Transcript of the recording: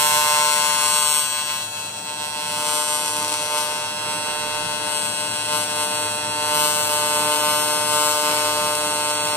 (no speech)